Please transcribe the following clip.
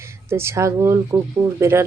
তো ছাগল, কুকুর, বেড়াল।